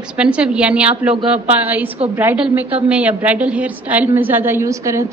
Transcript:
Expensive, यानी आप लोग इसको ब्राइडल मेकअप में या bridal hair style में ज़्यादा यूज़ करें।